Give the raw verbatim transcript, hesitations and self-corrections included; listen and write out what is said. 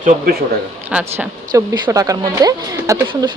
চব্বিশশো টাকা। আচ্ছা, চব্বিশশো টাকার মধ্যে এত সুন্দর।